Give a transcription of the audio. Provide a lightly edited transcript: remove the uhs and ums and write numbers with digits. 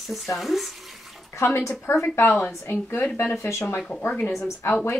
Systems come into perfect balance and good beneficial microorganisms outweigh